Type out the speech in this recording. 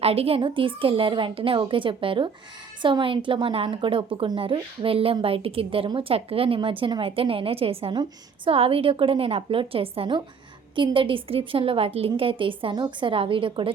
అడిగాను, తీసుకెళ్లారు, వెంటనే ఓకే చెప్పారు. సో మా ఇంట్లో మా నాన్న కూడా ఒప్పుకున్నారు. వెళ్ళాం బయటికి ఇద్దరము, చక్కగా నిమజ్జనం అయితే నేనే చేశాను. సో ఆ వీడియో కూడా నేను అప్లోడ్ చేస్తాను, కింద డిస్క్రిప్షన్లో వాటి లింక్ అయితే ఇస్తాను, ఒకసారి ఆ వీడియో కూడా.